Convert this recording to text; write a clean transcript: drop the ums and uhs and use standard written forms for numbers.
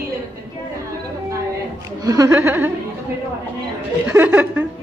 เลยมันเป็นทุ่งนาก็แบบตายแล้ว ก็ไม่รอดแน่ๆเลย